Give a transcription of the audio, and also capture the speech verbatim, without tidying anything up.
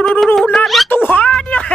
Nanya Tuhan ya.